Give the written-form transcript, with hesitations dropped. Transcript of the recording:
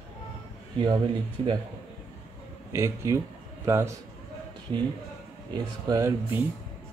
কীভাবে লিখছি দেখো, a cube plus three a square b।